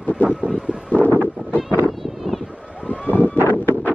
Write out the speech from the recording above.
(no speech)